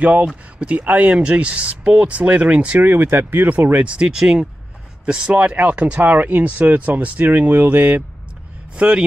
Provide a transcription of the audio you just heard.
Gold with the AMG sports leather interior with that beautiful red stitching, the slight Alcantara inserts on the steering wheel there, 30.